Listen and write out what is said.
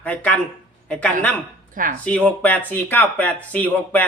ให้กันนำ ค่ะ 468 498 468